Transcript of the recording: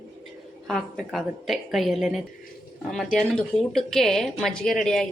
ಹಾಕಬೇಕಾಗುತ್ತೆ ಕೈಯಲ್ಲೇ. ಮಧ್ಯಾಹ್ನದ ಊಟಕ್ಕೆ ಮಜ್ಜಿಗೆ ರೆಡಿಯಾಗಿದೆ.